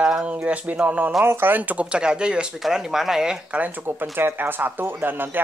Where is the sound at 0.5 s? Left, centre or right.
Right.